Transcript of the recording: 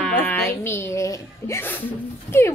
Ay, mire. Qué